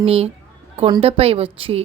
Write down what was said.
నీ కొండపై వచ్చి.